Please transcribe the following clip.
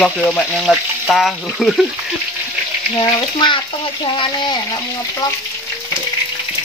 Yo mek ngenget tahu. Ya wis mateng jangane, nek mau ngeplok.